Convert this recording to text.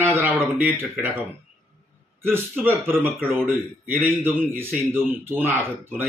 திராவிட முன்னேற்றக் கழகம் கிறிஸ்துவ பெருமக்களோடு இணைந்தும் இசைந்தும் தூணாக துணை.